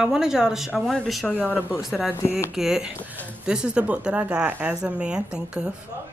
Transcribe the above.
I wanted to show y'all the books that I did get. This is the book that I got, As a Man Thinketh.